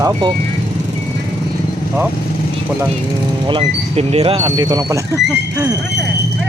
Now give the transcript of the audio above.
Tao po. Oh, walang tindera, andito lang pala.